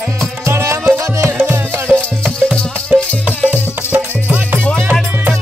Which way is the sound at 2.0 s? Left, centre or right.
Centre.